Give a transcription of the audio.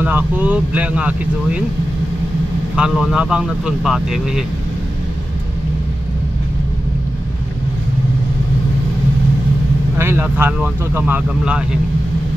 Na khu black nga khi chu in Thanlon a vang na thun pa thei hi. Ahinla Thanlon chu gam a gamla hin.